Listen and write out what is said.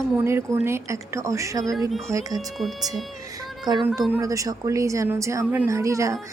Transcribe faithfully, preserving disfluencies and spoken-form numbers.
মনের কোণে একটা অস্বাভাবিক ভয় কাজ করছে, কারণ তোমরা তো সকলেই জানো যে আমরা নারীরা।